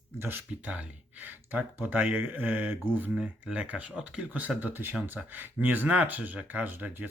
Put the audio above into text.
Do szpitali. Tak podaje główny lekarz. Od kilkuset do tysiąca. Nie znaczy, że każde dziecko.